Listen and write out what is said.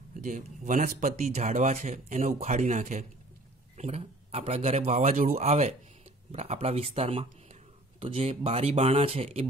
જે વનસ્પતિ ઝાડવા છે એને ઉખાડી નાખે, બરાબર. આપણા ઘરે વાવાઝોડું આવે, બરાબર, આપણા વિસ્તારમાં, તો જે બારી બારણા છે એ.